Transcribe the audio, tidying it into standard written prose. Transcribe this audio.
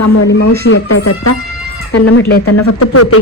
कामवाली मावशी येत आहेत आता, त्यांना म्हटलं येताना फक्त पोते.